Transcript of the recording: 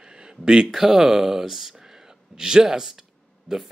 Because just the